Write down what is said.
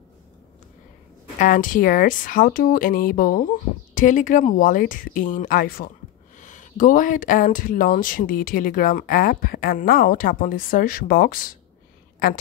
And here's how to enable Telegram wallet in iPhone. Go ahead and launch the Telegram app and now tap on the search box and